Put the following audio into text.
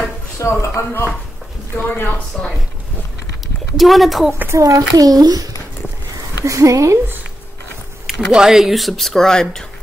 So I'm not going outside. Do you want to talk to the fans? Why are you subscribed?